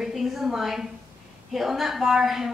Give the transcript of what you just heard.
Everything's in line. Heel on that bar, and